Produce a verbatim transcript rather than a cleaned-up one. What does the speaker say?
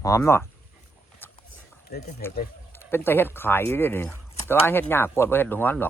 หอมเนาะ เดี๋ยวจะให้ไป เป็นแต่เฮ็ดขายอยู่เด้นี่แต่ว่าเฮ็ดยากปวดบ่เฮ็ดหอนดอก